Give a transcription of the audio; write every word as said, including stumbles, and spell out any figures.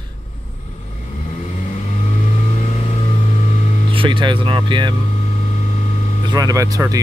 three thousand R P M is around about thirty.